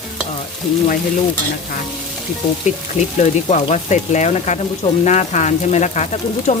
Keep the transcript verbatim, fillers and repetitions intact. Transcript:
เอ่อทิ้งไว้ให้ลูกนะคะพี่ปูปิดคลิปเลยดีกว่าว่าเสร็จแล้วนะคะท่านผู้ชมน่าทานใช่ไหมล่ะคะถ้าคุณผู้ชม